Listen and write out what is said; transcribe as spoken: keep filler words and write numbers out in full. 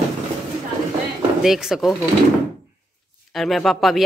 देख सको हो। और मैं पापा भी।